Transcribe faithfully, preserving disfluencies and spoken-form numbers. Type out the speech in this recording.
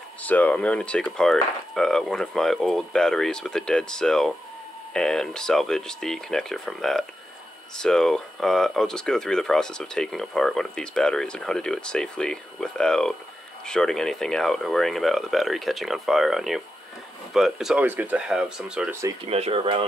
So I'm going to take apart uh, one of my old batteries with a dead cell and salvage the connector from that. So uh, I'll just go through the process of taking apart one of these batteries and how to do it safely without shorting anything out or worrying about the battery catching on fire on you. But it's always good to have some sort of safety measure around.